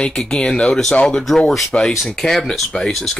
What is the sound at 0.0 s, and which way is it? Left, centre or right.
Speech, centre.